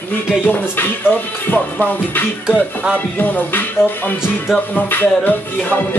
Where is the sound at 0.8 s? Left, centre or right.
Left.